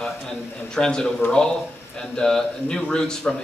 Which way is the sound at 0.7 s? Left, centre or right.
Centre.